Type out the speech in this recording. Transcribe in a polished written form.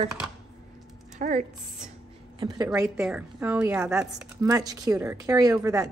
Hearts, and put it right there. Oh yeah, that's much cuter. Carry over that.